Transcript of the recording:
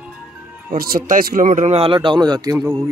और 27 किलोमीटर में हालत डाउन हो जाती है हम लोगों की।